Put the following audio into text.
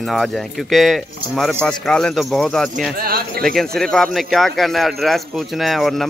आ जाएं, क्योंकि हमारे पास कॉलें तो बहुत आती हैं, लेकिन सिर्फ आपने क्या करना है, एड्रेस पूछना है और।